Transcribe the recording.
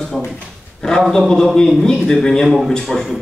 Prawdopodobnie nigdy by nie mógł być pośród